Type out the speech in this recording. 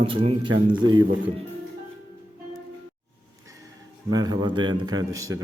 Olun, kendinize iyi bakın. Merhaba değerli kardeşlerim.